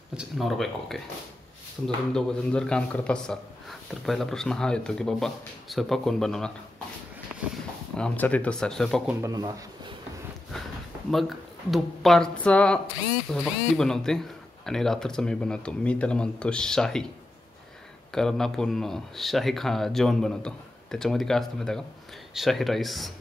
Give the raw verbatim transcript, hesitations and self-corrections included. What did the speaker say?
अच्छा, नवरा बायको, ओके. समजा तुम्ही दोघंजण जर काम करत असाल तर पहिला प्रश्न हा येतो की बाबा स्वयंपाक कोण बनवणार? आमच्यात येतच आहे, स्वयंपाक कोण बनवणार? मग दुपारचा स्वयंपाक ती बनवते आणि रात्रीचा मी बनवतो. मी त्याला म्हणतो शाही, कारण आपण शाही खा जेवण बनवतो. त्याच्यामध्ये काय असतं माहिती आहे का? शाही राईस.